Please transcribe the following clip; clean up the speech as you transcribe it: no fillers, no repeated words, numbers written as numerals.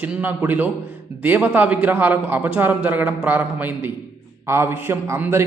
చిన్న గుడిలో దేవతా విగ్రహాలకు అపచారం జరగడం ప్రారంభమైంది. ఆ విషయం అందరి.